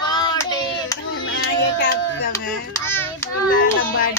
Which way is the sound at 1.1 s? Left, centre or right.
Left.